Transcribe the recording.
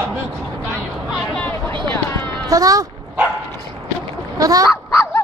涛涛，涛涛。